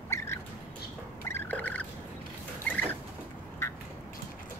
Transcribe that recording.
(no speech)